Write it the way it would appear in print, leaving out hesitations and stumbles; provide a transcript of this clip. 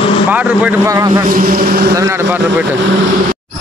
Border போயிட்டு பார்க்கலாம் friends, Tamil Nadu border போயிட்டு.